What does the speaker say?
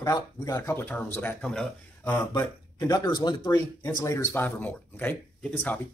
About. We got a couple of terms of that coming up, but conductors 1 to 3, insulators 5 or more, okay? Get this copy.